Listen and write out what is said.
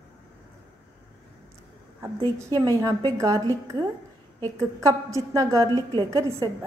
अब देखिए मैं यहाँ पे गार्लिक एक कप जितना गार्लिक लेकर इसे